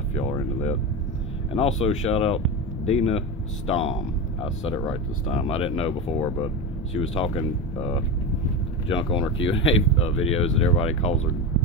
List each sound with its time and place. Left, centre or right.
0.1 s speech: left